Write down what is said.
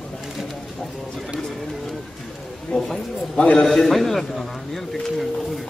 வாங்க எல்லாரும் சேர்ந்து.